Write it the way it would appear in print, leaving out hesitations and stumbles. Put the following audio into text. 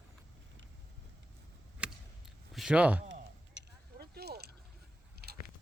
Good shot. 오른쪽.